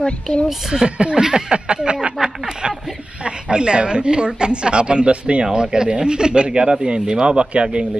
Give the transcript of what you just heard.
14, 16। अच्छा, 11, 14, 16। अपन 10 ते ही आवा कह दे हैं, 10, 11 ते हिंदी में, बाकी आगे इंग्लिश।